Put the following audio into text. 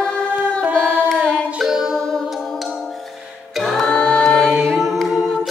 Aiuto.